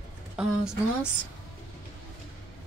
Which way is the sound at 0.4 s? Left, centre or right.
Centre.